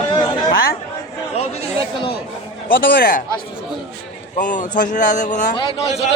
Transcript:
হ্যাঁ, কত করে? কম 600 টাকা দেবো না?